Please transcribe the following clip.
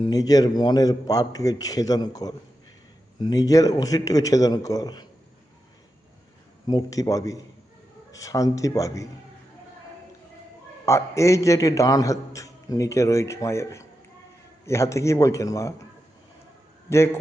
নিজের মনের পাপটিকে ছেদন কর, নিজের অসিটকে ছেদন কর, মুক্তি পাবি, শান্তি পাবি। আর এই যেটি ডান হাত নিচে রয়েছে মায়ের, এ হাতে কি বলছেন মা? যে।